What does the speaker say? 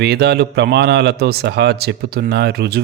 వేదాలు ప్రమాణాలతో సహా చెబుతున్న రుజువు.